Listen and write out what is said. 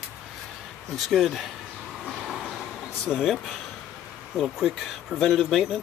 Looks good. So yep, a little quick preventative maintenance.